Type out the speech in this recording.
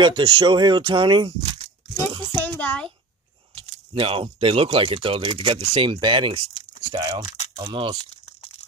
Got the Shohei Ohtani. It's the same guy. No, they look like it though. They got the same batting style, almost.